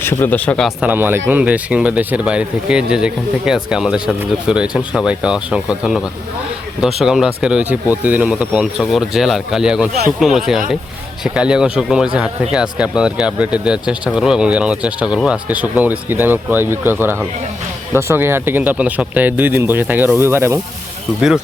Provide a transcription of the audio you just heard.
সুপ্রিয় দর্শক, আসসালামু আলাইকুম। দেশ কিংবা দেশের বাইরে থেকে যে যেখান থেকে আজকে আমাদের সাথে যুক্ত রয়েছেন সবাইকে অসংখ্য ধন্যবাদ। দর্শক, আমরা আজকে রয়েছি প্রতিদিনের মতো পঞ্চগড় জেলার কালিয়াগঞ্জ শুকনো মরিচের হাটে। সে কালিয়াগঞ্জ শুকনো মরিচের হাট থেকে আজকে আপনাদেরকে আপডেট দেওয়ার চেষ্টা করবো এবং জানানোর চেষ্টা করবো আজকে শুকনো মরিচ কী দামে ক্রয় বিক্রয় করা হলো। দর্শক, এই হাটটি কিন্তু আপনাদের সপ্তাহে 2 দিন বসে থাকে, রবিবার এবং বৃহস্পতিবার।